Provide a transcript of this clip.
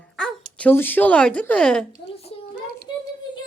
Çalışıyorlar değil mi? Çalışıyorlar.